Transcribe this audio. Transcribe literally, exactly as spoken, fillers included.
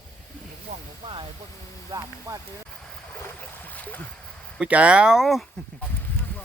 ผมม่วงผมมาให้เบิ่งลาบผมมาเจอ แจ๋ว